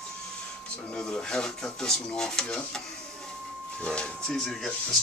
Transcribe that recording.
So I know that I haven't cut this one off yet. Right. It's easy to get this.